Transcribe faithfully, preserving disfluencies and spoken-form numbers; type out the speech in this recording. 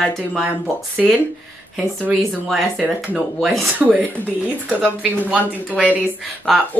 I do my unboxing. Hence the reason why I said I cannot wait to wear these, because I've been wanting to wear these like.